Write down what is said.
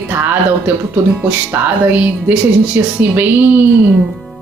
Deitada, o tempo todo encostada e deixa a gente assim bem.